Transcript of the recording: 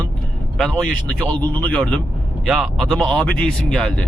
Ben 10 yaşındaki olgunluğunu gördüm. Ya adama abi diye isim geldi.